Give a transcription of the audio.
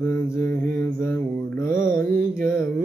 فأولئك.